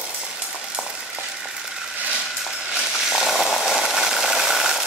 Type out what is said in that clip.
(no speech)